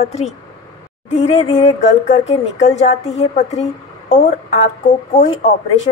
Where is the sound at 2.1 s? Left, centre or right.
Left.